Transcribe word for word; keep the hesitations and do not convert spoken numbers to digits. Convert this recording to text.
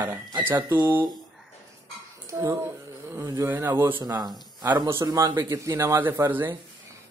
अच्छा तू जो है ना वो सुना, हर मुसलमान पे कितनी नमाजें फर्ज हैं?